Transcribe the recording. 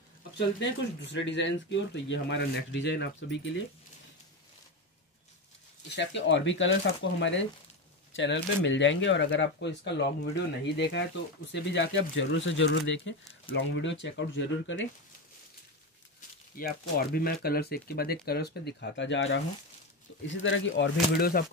अब चलते हैं कुछ दूसरे डिज़ाइन की ओर। तो ये हमारा नेक्स्ट डिज़ाइन आप सभी के लिए। इस टाइप के और भी कलर्स आपको हमारे चैनल पे मिल जाएंगे, और अगर आपको इसका लॉन्ग वीडियो नहीं देखा है तो उसे भी जाके आप ज़रूर से ज़रूर देखें, long video checkout ज़रूर करें। ये आपको और भी मैं कलर्स एक के बाद एक कलर्स पे दिखाता जा रहा हूँ। तो इसी तरह की और भी वीडियोस आपको।